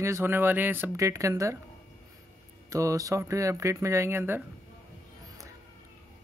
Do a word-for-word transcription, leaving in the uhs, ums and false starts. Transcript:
Changes होने वाले हैं इस अपडेट के अंदर। तो सॉफ्टवेयर अपडेट में जाएंगे अंदर।